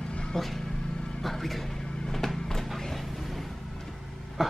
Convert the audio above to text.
Okay. All right, we good. Okay.